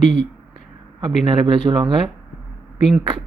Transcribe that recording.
அப்படின்னு அரபியில் சொல்லுவாங்க. பிங்க்.